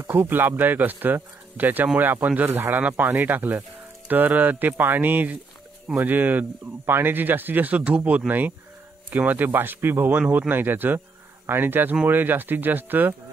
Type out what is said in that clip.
खूप लाभदायक असतं, ज्याच्यामुळे आपण जर झाडांना पाणी टाकलं तर ते पाणी म्हणजे पाण्याची जास्तीत जास्त धूप होत नाही किंवा ते बाष्पीभवन होत नाही त्याचं, आणि त्याचमुळे जास्तीत जास्त.